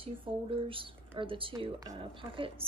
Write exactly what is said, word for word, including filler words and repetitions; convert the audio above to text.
Two folders, or the two uh, pockets.